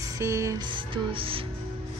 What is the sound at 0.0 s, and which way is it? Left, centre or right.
A woman's voice, centre.